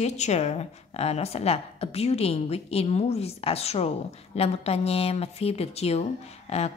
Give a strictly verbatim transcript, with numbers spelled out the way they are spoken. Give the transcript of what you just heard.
Theater à, nó sẽ là a building within movies are shown, là một tòa nhà mà phim được chiếu. À,.